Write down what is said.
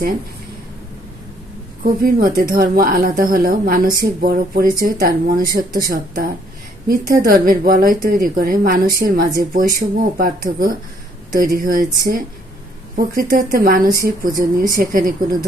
কবির মতে ধর্ম আলাদা হলেও মানুষের বড় পরিচয় তার মনুষ্যত্ব সত্তা। মিথ্যা ধর্মের বলয় তৈরি করে মানুষের মাঝে বৈষম্য ও পার্থক্য তৈরি হয়েছে। প্রকৃত অর্থে মানুষই পূজনীয়, সেখানে কোনো।